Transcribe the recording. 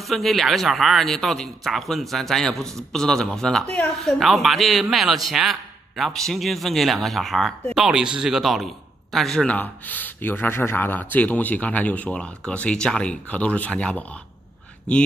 分给两个小孩儿，你到底咋分？咱也不知道怎么分了。对呀，然后把这卖了钱，然后平均分给两个小孩儿，道理是这个道理。但是呢，有啥车啥的，这东西刚才就说了，搁谁家里可都是传家宝啊。你。